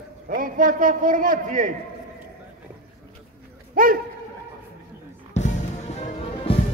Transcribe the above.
În fața formației! Marș!